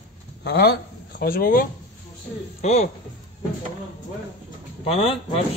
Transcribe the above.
Ha, Hoji bobo? Ho. Banan.